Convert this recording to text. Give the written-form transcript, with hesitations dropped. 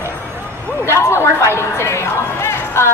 That's what we're fighting today, y'all.